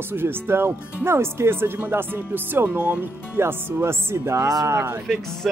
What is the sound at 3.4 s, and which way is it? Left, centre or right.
Speech, right.